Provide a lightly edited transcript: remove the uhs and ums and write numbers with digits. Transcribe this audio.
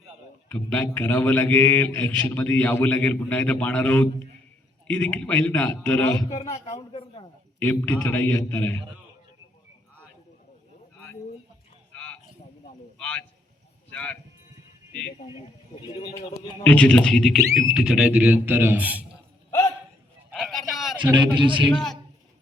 Comeback करावं लागेल, action मध्ये यावं लागेल. पुन्हा एकदा पाहणार आहोत. ही देखील पाहिली ना तर एमटी चढाई असणार आहे. निश्चितच ही देखील एमटी चढाई दिल्यानंतर चढाई दिली सेम.